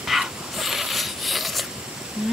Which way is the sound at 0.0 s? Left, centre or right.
Centre.